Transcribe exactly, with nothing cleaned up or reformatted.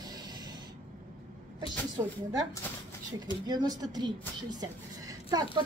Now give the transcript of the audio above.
Почти сотня, да? Шекелей. девяносто три шестьдесят. Так,